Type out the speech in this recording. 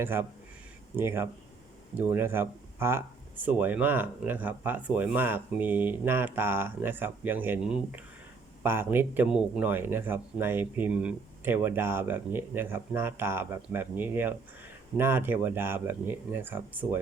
นะครับ นี่ครับ ดูนะครับ พระสวยมากนะครับ พระสวยมากมีหน้าตานะครับ ยังเห็น ปากนิดจมูกหน่อยนะครับ ในพิมพ์เทวดาแบบนี้นะครับ หน้าตาแบบนี้เรียก หน้าเทวดาแบบนี้นะครับ สวย